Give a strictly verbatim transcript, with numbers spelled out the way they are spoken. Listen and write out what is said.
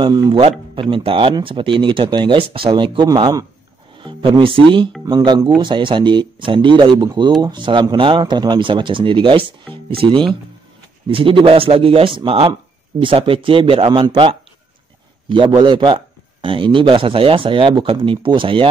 Membuat permintaan seperti ini contohnya guys. Assalamualaikum, maaf, permisi mengganggu, saya Sandi Sandi dari Bengkulu, salam kenal. Teman-teman bisa baca sendiri guys. Di sini di sini dibalas lagi guys, maaf bisa P C biar aman Pak. Ya boleh Pak. Nah, ini balasan saya, saya bukan penipu, saya.